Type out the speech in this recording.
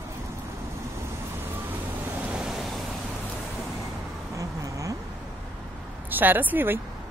Угу. Ще раз лівий.